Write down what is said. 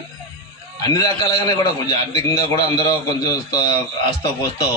అన్ని రకాలుగానే కూడా కొంచెం ఆర్థికంగా కూడా అందరూ కొంచెం కాస్త కోస్తో.